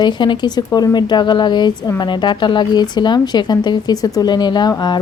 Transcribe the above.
এখানে কিছু কলমির ডাটা লাগিয়েছিলাম, সেখান থেকে কিছু তুলে নিলাম। আর